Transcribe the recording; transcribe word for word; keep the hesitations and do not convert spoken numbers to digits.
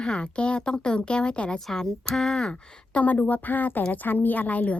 หาแก้วต้องเติมแก้วให้แต่ละชั้น ผ้า ต้องมาดูว่าผ้าแต่ละชั้นมีอะไรเหลือ